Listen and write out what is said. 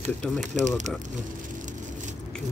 Esto está mezclado acá, ¿no?